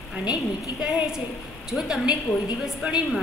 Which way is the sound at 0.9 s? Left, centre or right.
Centre.